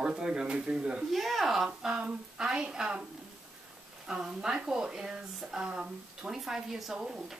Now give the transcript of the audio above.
Martha, got anything to? Yeah, Michael is 25 years old.